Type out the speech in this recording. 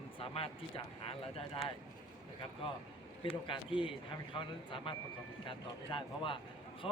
สามารถที่จะหารายได้ได้นะครับ ก็เป็นโอกาสที่ทำให้เขานั้นสามารถประกอบกิจการต่อไปได้ เพราะว่าเขา